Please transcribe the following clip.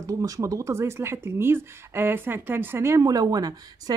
مش مضغوطه زي سلاح التلميذ. ثانيا ملونة.